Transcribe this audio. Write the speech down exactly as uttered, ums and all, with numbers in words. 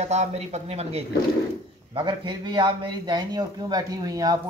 था, आप मेरी पत्नी बन गई थी, मगर फिर भी आप मेरी दाहिनी ओर क्यों बैठी हुई हैं? आप।